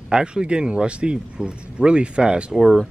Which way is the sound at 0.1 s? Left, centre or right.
Right.